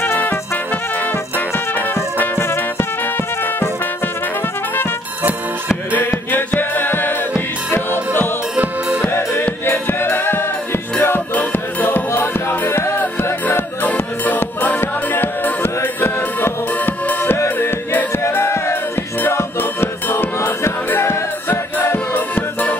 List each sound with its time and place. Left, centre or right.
0.0 s music: left
2.1 s music: left
5.9 s music: left
8.5 s music: right
9.1 s music: left
13.0 s music: left